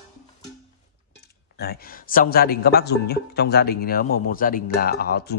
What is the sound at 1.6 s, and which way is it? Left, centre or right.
A man's voice, left.